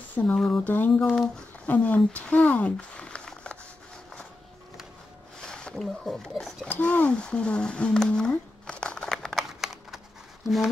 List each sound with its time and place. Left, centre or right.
0.4 s speech: centre
0.7 s speech: left
5.4 s speech: centre
6.7 s a sound: left; by 9.9 s centre
10.4 s speech: centre